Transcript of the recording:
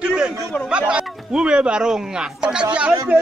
Wube baro ŋa.